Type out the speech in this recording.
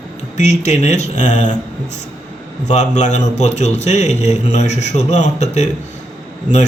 P10-এর valve লাগানোর পর চলছে। এই যে 916, আমারটাতে।